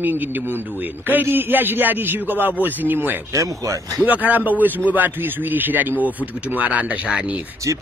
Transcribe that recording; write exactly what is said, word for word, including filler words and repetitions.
Mingi ndi mundu wenu. Kaili lyashi lyalishibikwa babosi ni mwebo. Emukwai. Mwe bakalamba wesu mwe batwiswilishila limo futi kuti mwalanda shani ifi.